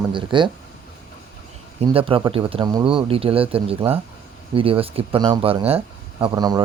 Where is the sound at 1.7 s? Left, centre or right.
Right.